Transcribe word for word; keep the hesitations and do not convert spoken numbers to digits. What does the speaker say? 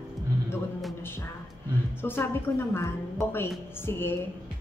Mm. Doon muna siya. Mm. So sabi ko naman, okay, sige.